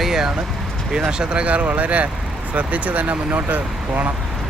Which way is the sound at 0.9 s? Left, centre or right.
Centre.